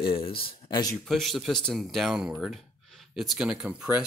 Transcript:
Is, as you push the piston downward, it's going to compress.